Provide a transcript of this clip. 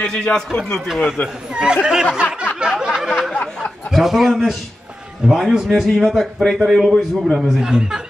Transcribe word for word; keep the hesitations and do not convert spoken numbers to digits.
Měříš, já schudnu, ty vole. Přátelé, než Váňu změříme, tak prej tady Luboš zhubne mezi tím.